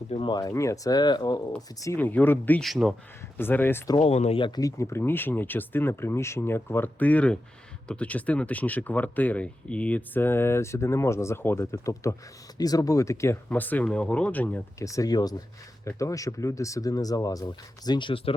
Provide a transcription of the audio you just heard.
Собі має. Ні, це офіційно, юридично зареєстровано як літнє приміщення, частина приміщення квартири, тобто частина, точніше, квартири. І це сюди не можна заходити. Тобто, і зробили таке масивне огородження, таке серйозне, для того, щоб люди сюди не залазили. З іншої сторони,